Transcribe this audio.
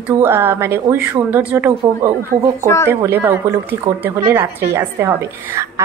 মানে ওই সৌন্দর্যটা উপভোগ করতে হলে বা উপলব্ধি করতে হলে রাত্রেই আসতে হবে।